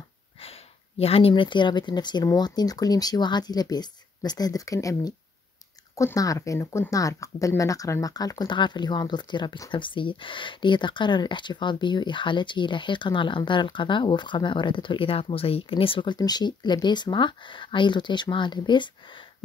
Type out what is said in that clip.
يعاني من الاضطرابات النفسية. المواطنين الكل يمشيوا عادي لاباس، مستهدف كان أمني. كنت نعرف قبل ما نقرأ المقال، كنت عارفة اللي هو عنده اضطرابات نفسية. ليتقرر الاحتفاظ به وإحالته لاحقا على أنظار القضاء وفق ما أوردته الإذاعة موزايك. الناس الكل تمشي لاباس معه، عائلته تعيش معه لاباس.